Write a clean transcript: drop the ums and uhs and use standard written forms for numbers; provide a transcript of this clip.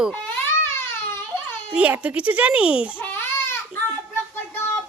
তুই এত কিছু জানিস? হ্যাঁ।